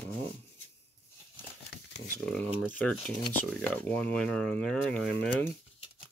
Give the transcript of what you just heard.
Well, let's go to number 13. So we got one winner on there, and I'm in.